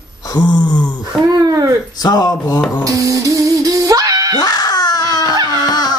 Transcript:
Фух. Слава Богу.